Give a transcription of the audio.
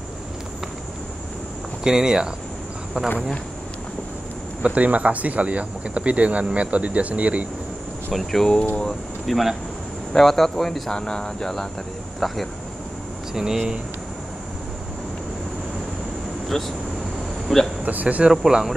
Mungkin ini ya, apa namanya? Berterima kasih kali ya, mungkin, tapi dengan metode dia sendiri. Muncul. Di mana? Lewat-lewat pokoknya di sana jalan tadi terakhir. Sini. Terus? Udah. Terus saya suruh pulang, udah.